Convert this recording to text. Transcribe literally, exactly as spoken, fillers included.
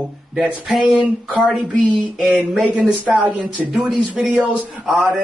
That's paying Cardi B and Megan Thee Stallion to do these videos. Uh,